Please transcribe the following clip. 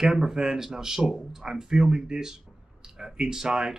Camper van is now sold. I'm filming this inside.